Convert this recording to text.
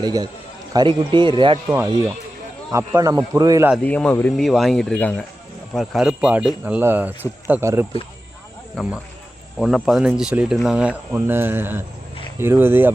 கிடைக்காது. கறிக்குட்டி ரேட்டும் அதிகம். அப்போ நம்ம புருவையில் அதிகமாக விரும்பி வாங்கிட்டு இருக்காங்க. அப்போ கருப்பு ஆடு நல்லா சுத்த கருப்பு. ஆமாம், 1.15 சொல்லிகிட்டு இருந்தாங்க, 1.20.